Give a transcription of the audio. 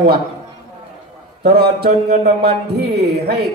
หวัด ตลอดจนเงินรางวัลที่ให้